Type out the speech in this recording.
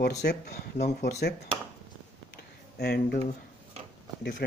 Forceps, long forceps, and different.